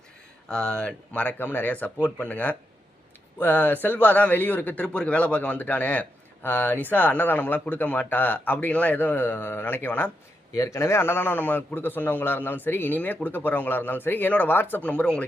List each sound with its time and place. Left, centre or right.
0.4 s speech: centre
1.4 s a man's voice: left
10.5 s a man's voice: left; by 15.3 s centre